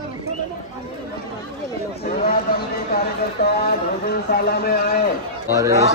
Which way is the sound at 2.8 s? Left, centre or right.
Left.